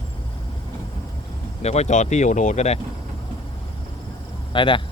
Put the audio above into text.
เดี๋ยวค่อยจอดที่โหดๆก็ได้ ไปจ้ะ